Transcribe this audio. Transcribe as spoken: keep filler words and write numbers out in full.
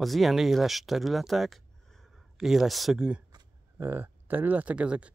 Az ilyen éles területek, éles szögű területek, ezek.